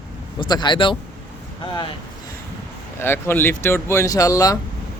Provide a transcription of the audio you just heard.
Mustaq, high দাও। এখন লিফটে উঠবো ইনশাআল্লাহ।